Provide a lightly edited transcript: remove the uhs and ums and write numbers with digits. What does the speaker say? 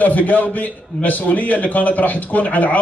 في قلبي المسؤولية اللي كانت راح تكون على.